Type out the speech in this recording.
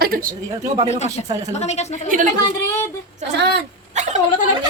Ito ba meron cash sa Baka may cash na sa 500! Saan? Wala talaga.